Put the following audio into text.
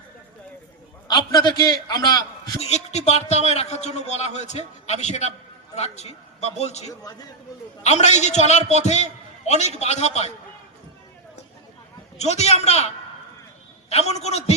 আপনাদেরকে আমরা একটি বার্তা আমায় রাখার জন্য বলা হয়েছে, আমি সেটা রাখছি বা বলছি। আমরা এই যে চলার পথে অনেক বাধা পাই, যদি আমরা এমন কোনো